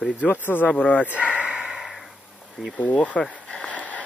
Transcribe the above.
Придется забрать. Неплохо.